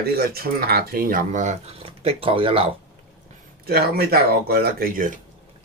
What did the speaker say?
呢個春夏天飲啊，的確一流。最後尾都係我句啦，記住。